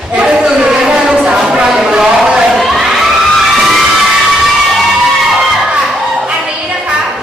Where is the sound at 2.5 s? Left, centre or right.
Centre.